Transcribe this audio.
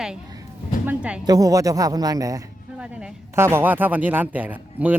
มั่นใจ เจ้าฮู้ว่าเจ้าภาพเพิ่นวางไหน เพิ่นว่าจังได ถ้าบอกว่าถ้าวันนี้ร้านแตกน่ะมือ